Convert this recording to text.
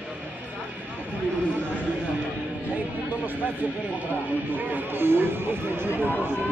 Hai tutto lo spazio per entrare. Questo è il.